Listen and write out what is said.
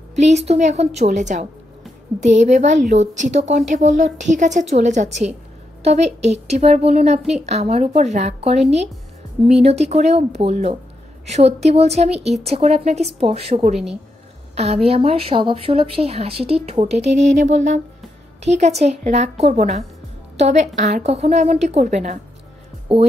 Please তুমি এখন চলে যাও। দেব এবার লজ্জিত কণ্ঠে বলল, ঠিক আছে চলে যাচ্ছি, তবে একটিবার বলুন আপনি আমার উপর রাগ করেননি? মিনতি করেও বলল, সত্যি বলছি আমি ইচ্ছে করে আপনাকে স্পর্শ করিনি। আমি আমার স্বভাবসুলভ সেই হাসিটি ঠোঁটে টেনে এনে বললাম, ঠিক আছে রাগ করব না, তবে আর কখনো এমনটি করবে না। ও।